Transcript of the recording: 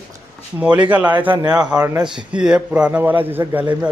मौली का लाया था नया हार्नेस, ये पुराना वाला जिसे गले में।